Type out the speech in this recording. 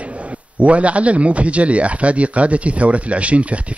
ولعل المبهج لأحفاد قادة ثورة العشرين في.